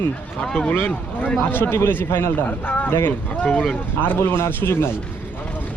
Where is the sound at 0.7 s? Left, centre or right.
Left.